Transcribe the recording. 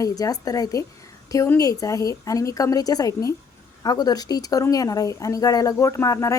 जास्त राहते ठेवून घ्यायचं आहे. आणि मी कमरेच्या साईडने अगोदर स्टिच करून घेणार आहे आणि गळ्याला गोट मारणार आहे.